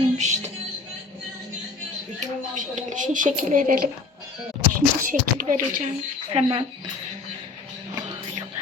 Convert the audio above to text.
İşte. Şimdi şekil verelim. Şimdi şekil vereceğim hemen.